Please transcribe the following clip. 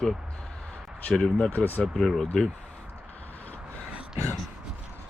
Чарівна краса природи.